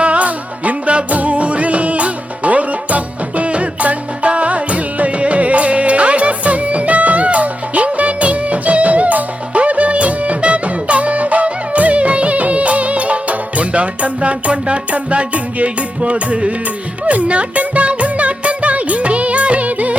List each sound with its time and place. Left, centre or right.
0.0 s music: right